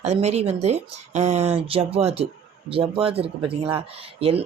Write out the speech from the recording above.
அதுமாரி வந்து ஜவ்வாது இருக்குது பார்த்தீங்களா?